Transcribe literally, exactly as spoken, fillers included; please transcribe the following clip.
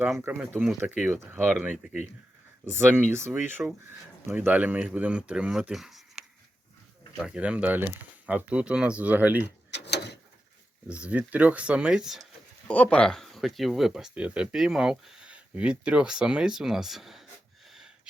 Самками, тому такий от гарний такий заміс вийшов. Ну і далі ми їх будемо утримувати. Так, ідемо далі. А тут у нас взагалі з від трьох самиць. Опа! Хотів випасти, я тебе піймав. Від трьох самиць у нас.